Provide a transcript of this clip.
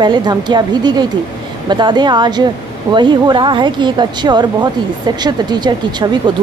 पहले धमकियां भी दी गई थी। बता दें, आज वही हो रहा है कि एक अच्छे और बहुत ही शिक्षित टीचर की छवि को।